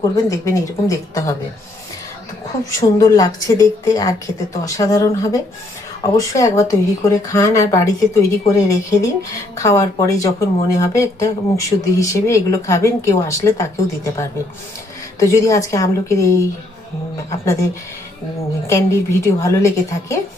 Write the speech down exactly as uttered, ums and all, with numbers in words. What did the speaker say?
করবেন, দেখবেন এরকম দেখতে হবে। তো খুব সুন্দর লাগছে দেখতে, আর খেতে তো অসাধারণ হবে। অবশ্যই একবার তৈরি করে খান আর বাড়িতে তৈরি করে রেখে দিন। খাওয়ার পরে যখন মনে হবে একটা মুখশুদ্ধি হিসেবে এগুলো খাবেন, কেউ আসলে তাকেও দিতে পারবেন। তো যদি আজকে আমলকির এই আপনাদের ক্যান্ডির ভিডিও ভালো লেগে থাকে।